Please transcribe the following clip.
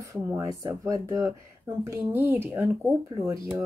Frumoasă, văd împliniri în cupluri.